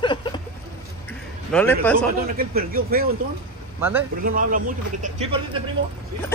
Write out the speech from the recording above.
No le pasó nada. Aquel perdió feo entonces. ¿Mande? Por eso no habla mucho, porque ¿sí perdiste, primo?